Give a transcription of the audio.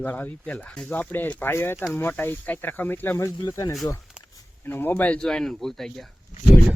વાળા આવી પહેલા. જો આપણે ભાઈઓ હતા ને મોટા, એ કાતરા ખામ એટલા મજબૂત હતા ને, જો એનો મોબાઈલ જો એને ભૂલતા ગયા, જોઈ લો.